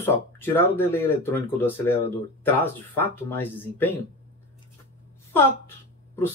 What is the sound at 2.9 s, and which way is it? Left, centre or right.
Speech, centre.